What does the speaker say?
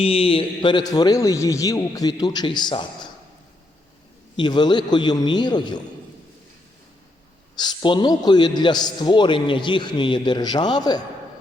І перетворили її у квітучий сад. І великою мірою, спонукою для створення їхньої держави.